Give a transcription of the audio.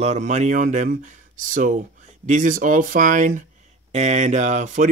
Lot of money on them. So this is all fine. And for